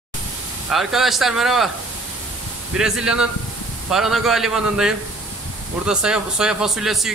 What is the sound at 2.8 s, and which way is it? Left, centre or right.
Speech, centre.